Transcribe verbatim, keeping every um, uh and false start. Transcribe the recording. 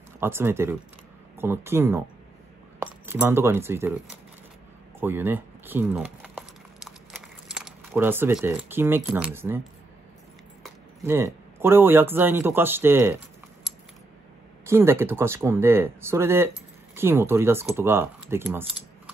集めてる、この金の、基板とかについてる、こういうね、金の、これはすべて金メッキなんですね。で、これを薬剤に溶かして、金だけ溶かし込んで、それで金を取り出すことができます。